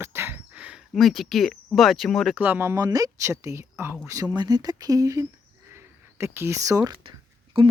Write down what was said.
Ми тільки бачимо реклама монетчатий, а ось у мене такий він. Такий сорт. Кому